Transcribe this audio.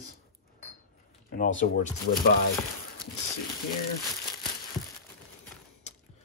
And also Words to Live By. Let's see here.